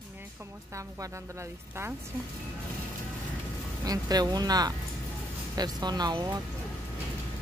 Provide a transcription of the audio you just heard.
Miren cómo están guardando la distancia entre una persona u otra.